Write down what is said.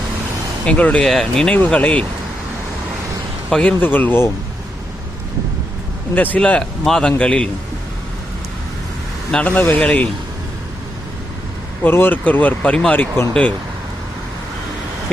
எங்களுடைய நினைவுகளை பகிர்ந்து கொள்வோம். இந்த சில மாதங்களில் நடந்தவைகளை ஒருவருக்கொருவர் பரிமாறிக்கொண்டு.